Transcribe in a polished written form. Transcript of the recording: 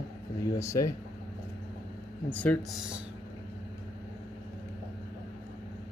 For the USA. Inserts.